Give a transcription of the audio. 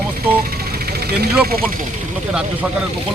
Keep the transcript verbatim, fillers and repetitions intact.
সমস্ত কেন্দ্রীয় প্রকল্প, সেগুলোকে রাজ্য সরকারের প্রকল্প।